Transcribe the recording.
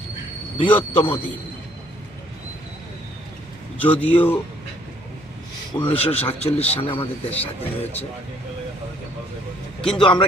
বৃহত্তম দিন। যদিও 1947 সালে আমাদের দেশ স্বাধীন হয়েছে, কিন্তু আমরা